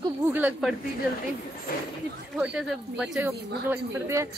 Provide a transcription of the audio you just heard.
को भूख लग पड़ती जल्दी, छोटे से बच्चे को भूख लग पड़ती है।